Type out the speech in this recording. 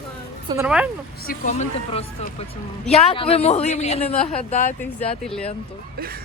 Все нормально? Всі коменти просто потім. Як ви могли мені не нагадати взяти ленту?